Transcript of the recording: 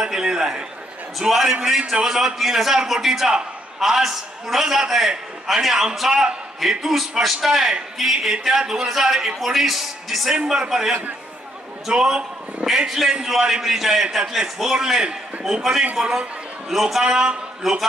केलेला आहे. जुवारी ब्रिज जवळजवळ 3000 कोटीचा आज पुढे जात आहे आणि आमचा हेतू स्पष्ट आहे की येत्या 2019 डिसेंबर पर्यंत जो 8 लेन जुवारी ब्रिज आहे त्यातले 4 लेन ओपनिंग करून लोकांना.